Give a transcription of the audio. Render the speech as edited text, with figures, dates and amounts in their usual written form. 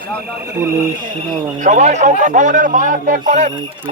Police, সেনাবাহিনী সবাই সংসদ ভবনের মাঠ ত্যাগ করেন। সবাইকে।